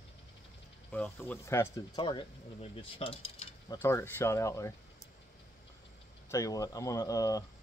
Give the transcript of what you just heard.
Well, if it wouldn't have passed through the target, it would have been a good shot. My target shot out there. Tell you what, I'm gonna